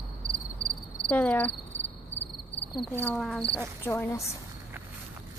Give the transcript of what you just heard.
There they are, jumping all around to join us.